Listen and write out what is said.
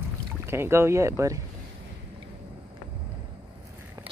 You can't go yet, buddy.